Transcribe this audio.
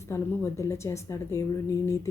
స్థలము వర్ధిల్ల చేస్తాడు దేవుడు. నీ నీతి.